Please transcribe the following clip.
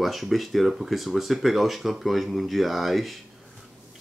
Eu acho besteira, porque se você pegar os campeões mundiais,